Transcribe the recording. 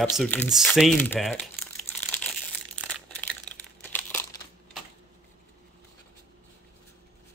Absolute insane pack.